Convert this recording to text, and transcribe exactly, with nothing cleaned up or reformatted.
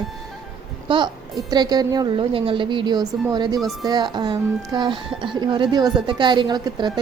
അപ്പോൾ ഇത്രയൊക്കെ തന്നെയുള്ളൂ ഞങ്ങളുടെ വീഡിയോസും ഓരോ ദിവസത്തെ ഓരോ ദിവസത്തെ കാര്യങ്ങളൊക്കെ ഇത്ര.